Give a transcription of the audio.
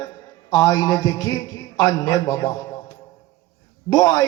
Ailedeki anne baba. Bu